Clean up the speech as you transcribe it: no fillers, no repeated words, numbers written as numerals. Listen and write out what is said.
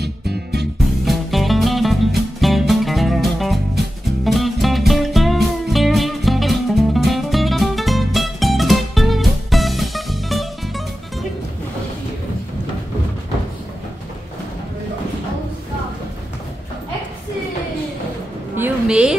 You made